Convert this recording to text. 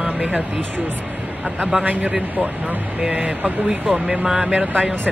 May health issues. At abangan nyo rin po, no? Pag uwi ko, meron tayong